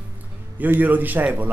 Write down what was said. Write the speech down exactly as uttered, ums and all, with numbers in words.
Io glielo dicevo.